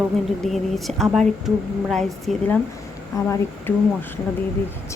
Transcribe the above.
কিন্তু দিয়ে দিয়েছি। আবার একটু রাইস দিয়ে দিলাম, আবার একটু মশলা দিয়ে দিচ্ছি।